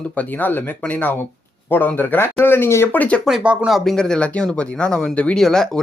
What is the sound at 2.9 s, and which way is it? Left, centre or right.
Speech, left.